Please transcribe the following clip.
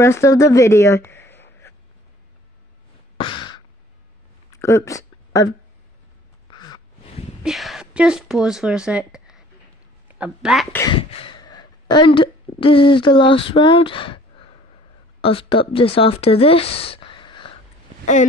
Rest of the video. Oops, I've just paused for a sec. I'm back. And this is the last round. I'll stop this after this. And